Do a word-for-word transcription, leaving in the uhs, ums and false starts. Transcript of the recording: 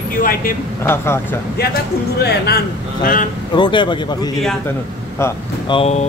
یو آیټم. ها ها اچھا. زیاده تندور ہے، نان نان. روټه پکې پخېږي تنور. ها، او.